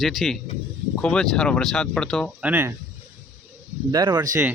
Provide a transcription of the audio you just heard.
જેથી ખૂબ જ સારો વરસાદ પડતો અને દર વર્ષે.